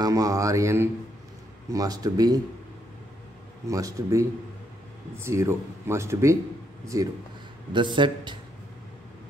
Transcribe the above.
Rn must be 0, must be 0. The set.